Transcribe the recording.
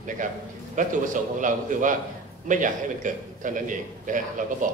นะครับวัตถุประสงค์ของเราก็คือว่าไม่อยากให้มันเกิดเท่านั้นเองนะฮะเราก็บอก